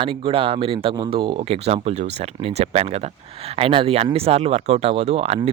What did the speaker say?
దానికి కూడా మీరు ఇంతకుముందు ఒక ఎగ్జాంపుల్ చూసారు, నేను చెప్పాను కదా. అండ్ అది అన్నిసార్లు వర్కౌట్ అవ్వదు, అన్ని.